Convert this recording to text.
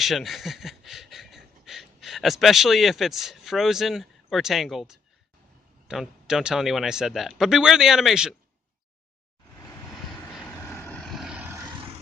Especially if it's frozen or tangled. Don't tell anyone I said that. But beware the animation!